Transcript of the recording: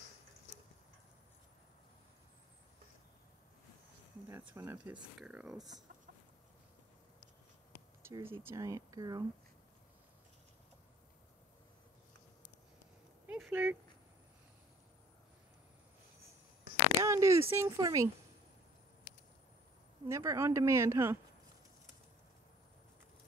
That's one of his girls. Jersey Giant girl. Hey, Flirt. Yondu, sing for me. Never on demand, huh?